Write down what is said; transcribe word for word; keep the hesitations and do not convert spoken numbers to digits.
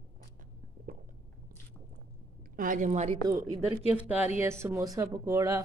आज हमारी तो इधर की अफ्तारी है, समोसा पकौड़ा।